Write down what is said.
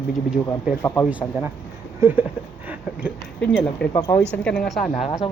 Video-video ka, pinagpapawisan ka na. Yun nga lang, pinagpapawisan ka na nga sana, kaso.